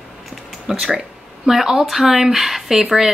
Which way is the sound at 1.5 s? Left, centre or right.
Centre.